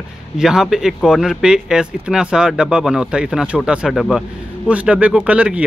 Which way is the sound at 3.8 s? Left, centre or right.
Centre.